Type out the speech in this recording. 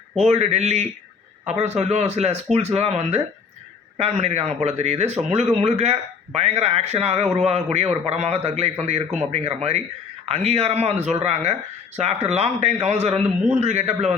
Old Delhi, அப்புறம் சில ஸ்கூல்ஸ்லாம் வந்து பிளான் பண்ணியிருக்காங்க போல தெரியுது. ஸோ முழுக்க முழுக்க பயங்கர ஆக்ஷனாக உருவாகக்கூடிய ஒரு படமாக தக் லைஃப் வந்து இருக்கும் அப்படிங்கிற மாதிரி அங்கீகாரமாக வந்து சொல்கிறாங்க. So after long time Kamal sir வந்து மூன்று கெட்டப்பில்.